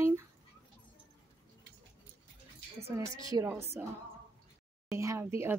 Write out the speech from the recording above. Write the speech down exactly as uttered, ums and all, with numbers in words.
This one is cute also. They have the other.